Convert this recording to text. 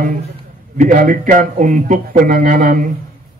Dialihkan untuk penanganan.